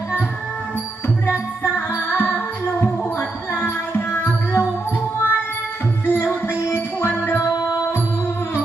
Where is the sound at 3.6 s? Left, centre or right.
Left.